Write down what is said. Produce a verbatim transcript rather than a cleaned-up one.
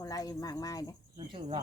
อะไรมากมายเด้ มันชื่อหรอ